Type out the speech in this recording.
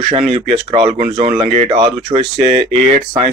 UPS Kralgund zone Langate. आज वुचो 8 science.